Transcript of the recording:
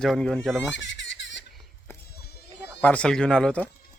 जेवण घेऊन केलं मग पार्सल घेऊन आलो होतो.